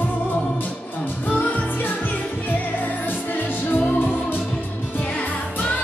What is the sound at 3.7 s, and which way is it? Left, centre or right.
Music, left.